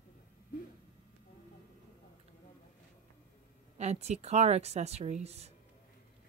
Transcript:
Antique car accessories.